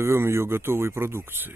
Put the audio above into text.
Назовем ее готовой продукцией.